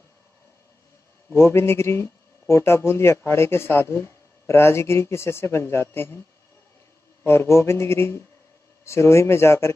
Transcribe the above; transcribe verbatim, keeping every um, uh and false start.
गोविंदगिरी कोटा बूंदी अखाड़े के साधु राजगिरी के शिष्य बन जाते हैं और गोविंदगिरी सिरोही में जाकर।